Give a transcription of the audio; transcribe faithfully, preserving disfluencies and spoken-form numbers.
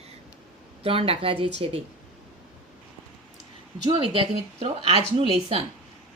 ત્રણ દાખલા જે છે તે. જુઓ વિદ્યાર્થી મિત્રો, આજનું લેસન.